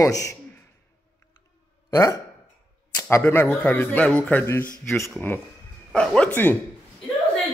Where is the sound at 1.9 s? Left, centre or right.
Left.